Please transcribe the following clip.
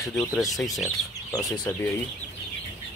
Deu 600, para vocês saberem aí.